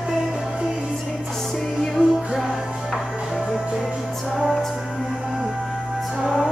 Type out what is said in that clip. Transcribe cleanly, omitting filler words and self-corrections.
Baby, please, hate to see you cry. Baby, baby, talk to me. Talk.